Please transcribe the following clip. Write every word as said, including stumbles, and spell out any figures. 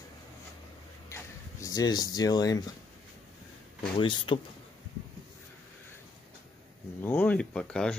Здесь сделаем выступ. Ну и покажем.